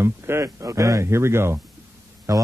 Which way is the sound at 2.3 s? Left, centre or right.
Right.